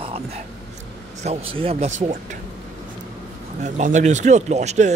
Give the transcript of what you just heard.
Det ska vara så jävla svårt. Mandagrynsgröt, Lars, det